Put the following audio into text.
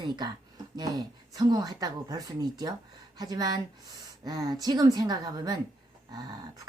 그러니까 예, 성공했다고 볼 수는 있죠. 하지만 지금 생각해보면.